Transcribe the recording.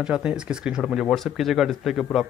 चाहते हैं इसकी स्क्रीनशॉट मुझे व्हाट्सएप कीजिएगा। डिस्प्ले के ऊपर।